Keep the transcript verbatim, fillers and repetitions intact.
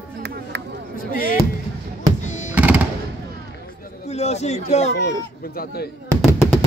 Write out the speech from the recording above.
Quello sì, Pensate.